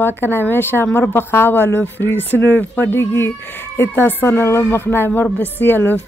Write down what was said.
Waa kana meesha marba qaabaa loo fariisanayo fadhigii intaasana la maqnaay, marba siyaa loo.